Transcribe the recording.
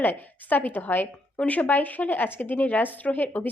স্থাপিত হয়। 1922 সালে আজকের দিনে রাজদ্রোহের অভিযোগ।